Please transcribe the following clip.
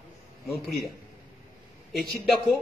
Mumpulira? Ekiddako.